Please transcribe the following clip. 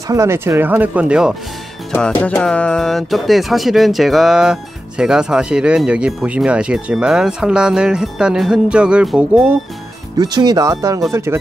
산란 해체를 하는 건데요. 자, 짜잔. 쩝대 사실은 제가 사실은 여기 보시면 아시겠지만 산란을 했다는 흔적을 보고 유충이 나왔다는 것을 제가